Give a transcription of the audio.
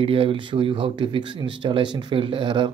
Video I will show you how to fix installation failed error.